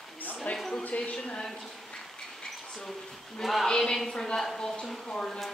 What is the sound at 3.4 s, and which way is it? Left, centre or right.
Speech, centre.